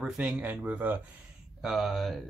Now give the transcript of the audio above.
Everything, and with a